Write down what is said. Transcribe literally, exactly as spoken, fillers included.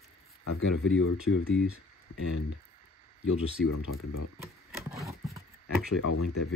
I've got a video or two of these, and you'll just see what I'm talking about. Actually, I'll link that video.